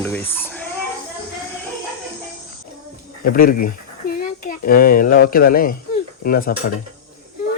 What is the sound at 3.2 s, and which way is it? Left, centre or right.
Speech, left.